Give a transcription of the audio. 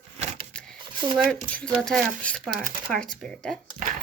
Şunları üçünü zaten yapmıştık part 1'de.